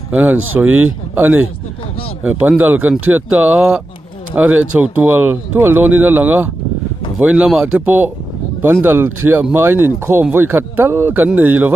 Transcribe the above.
Kan han sawi a ni. Pandal kan thiat ta a, a reh chho tual tual dawnin a lang a. Vawiin lamah te pawh pandal thiah hmain inkhawm vawi khat tal kan nei lo va.